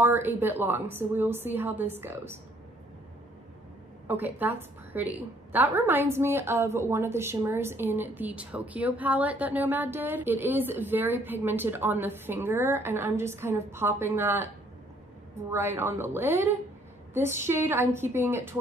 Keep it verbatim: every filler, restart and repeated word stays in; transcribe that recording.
Are a bit long, so we will see how this goes. Okay, that's pretty. That reminds me of one of the shimmers in the Tokyo palette that Nomad did. It is very pigmented on the finger, and I'm just kind of popping that right on the lid. This shade I'm keeping towards